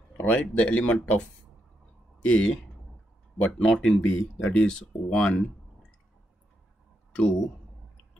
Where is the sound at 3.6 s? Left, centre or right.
Centre.